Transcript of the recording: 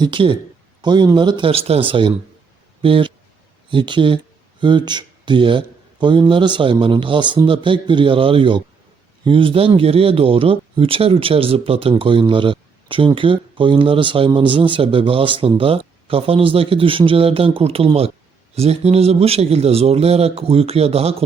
2. Koyunları tersten sayın. 1, 2, 3 diye koyunları saymanın aslında pek bir yararı yok. 100'den geriye doğru üçer üçer zıplatın koyunları. Çünkü koyunları saymanızın sebebi aslında kafanızdaki düşüncelerden kurtulmak. Zihninizi bu şekilde zorlayarak uykuya daha